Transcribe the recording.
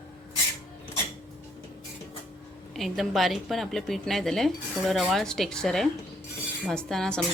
एकदम बारीक पण आपलं पीठ नाही झालं आहे, थोडं रवाळच टेक्स्चर आहे. भाजताना.